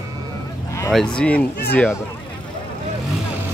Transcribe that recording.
عايزين زيادة.